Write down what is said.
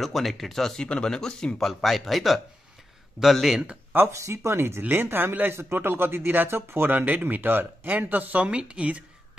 Connected छ। सिपन भनेको simple pipe है त। The length of siphon is, length हामीलाई टोटल कति दिइरहेछ? 400 meter, and the summit is।